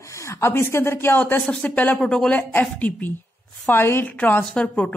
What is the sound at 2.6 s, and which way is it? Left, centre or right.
Speech, left.